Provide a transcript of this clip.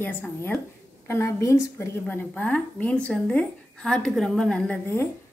சமையல். இப்போ நான் பீன்ஸ் பொரிக்க போகிறேன்ப்பா. பீன்ஸ் வந்து ஹார்ட்டுக்கு ரொம்ப நல்லது.